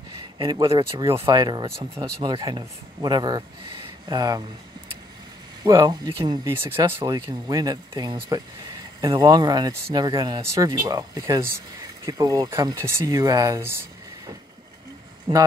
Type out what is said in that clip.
And whether it's a real fight or it's something, some other kind of whatever, well, you can be successful, you can win at things, but in the long run, it's never going to serve you well, because people will come to see you as not